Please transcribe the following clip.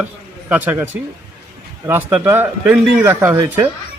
কাছাকাছি রাস্তাটা পেন্ডিং রাখা হয়েছে।